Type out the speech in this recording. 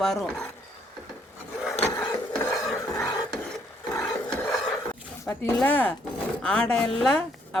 வரும். பார்த்தீங்களா, ஆடையெல்லாம்.